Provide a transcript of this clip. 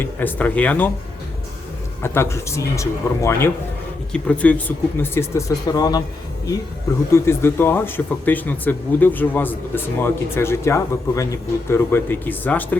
Естрогену, а також всіх інших гормонів, які працюють в сукупності з тестостероном. І приготуйтесь до того, що фактично це буде вже у вас до самого кінця життя. Ви повинні будете робити якісь заштрики.